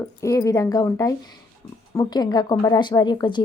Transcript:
ఏ విధంగా ఉంటాయి? ముఖ్యంగా కుంభరాశి వారి యొక్క